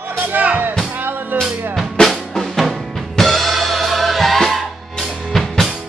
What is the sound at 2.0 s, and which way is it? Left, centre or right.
Drum, left.